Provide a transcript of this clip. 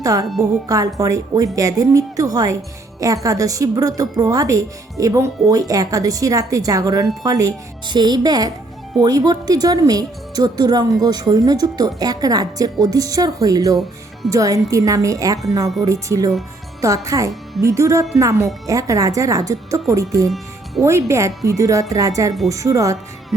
বহুকাল পরে ওই ব্যাধের মৃত্যু হয়। একাদশী ব্রত প্রভাবে এবং ওই একাদশী রাতে জাগরণ ফলে সেই ব্যাধ পরিবর্তী জন্মে চতুরঙ্গ সৈন্যযুক্ত এক রাজ্যের অধীশ্বর হইল। জয়ন্তী নামে এক নগরী ছিল, তথায় বিদুরথ নামক এক রাজা রাজত্ব করিতেন। ওই ব্যাধ বিদুরথ রাজার বসুরথ।